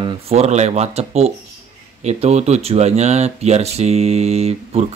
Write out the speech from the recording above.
Fur lewat Cepuk. Itu tujuannya biar si burger.